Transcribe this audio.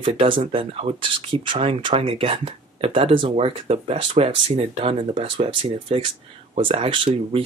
If it doesn't, then I would just keep trying, trying again. If that doesn't work, the best way I've seen it done and the best way I've seen it fixed was actually